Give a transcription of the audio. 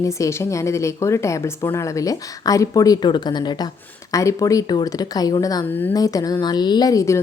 അതിന് ശേഷം ഞാനിതിലേക്ക് 1 ടേബിൾ സ്പൂൺ അളവിൽ അരിപ്പൊടി ഇട്ട് കൊടുക്കുന്നുണ്ട് കേട്ടോ. അരിപ്പൊടി ഇട്ട് കൊടുത്തിട്ട് കൈ കൊണ്ട് നന്നായി തന്നെ ഒന്ന് നല്ല രീതിയിൽ.